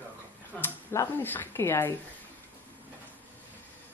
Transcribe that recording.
Laat me niet schrikken, jij.